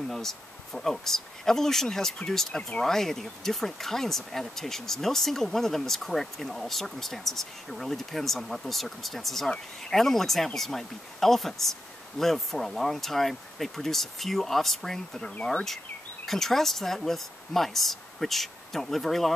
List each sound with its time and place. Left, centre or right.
0.1 s speech: centre